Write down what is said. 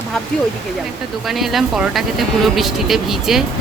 ভাবছি ওইদিকে যাবো। একটা দোকানে এলাম পরোটা খেতে, পুরো বৃষ্টিতে ভিজে।